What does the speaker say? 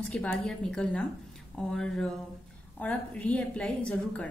उसके बाद ही आप निकलना और आप रीअप्लाई ज़रूर करना।